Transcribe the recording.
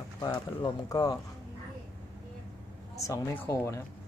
ฝาพัดลมก็2 ไมโครนะครับ